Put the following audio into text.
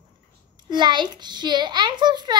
Like, share and subscribe.